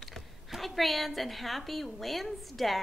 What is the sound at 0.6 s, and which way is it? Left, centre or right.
A woman's voice, centre.